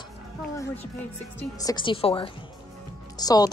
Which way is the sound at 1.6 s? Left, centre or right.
Centre.